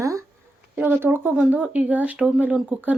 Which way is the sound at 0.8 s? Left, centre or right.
Right.